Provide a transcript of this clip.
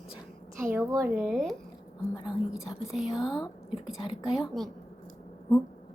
자, 요거를 엄마랑 여기 잡으세요. 이렇게 자를까요? 네. 어?